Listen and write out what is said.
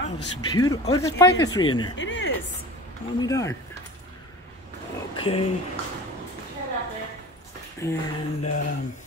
Oh, it's beautiful. Oh, there's a ficus tree in there. It is. Oh, me darn. Okay. And.